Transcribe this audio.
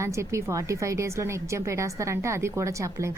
అని చెప్పి 45 డేస్లోనే ఎగ్జామ్ పెట్టేస్తారంటే అది కూడా చెప్పలేము.